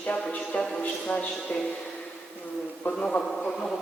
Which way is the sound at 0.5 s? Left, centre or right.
Left.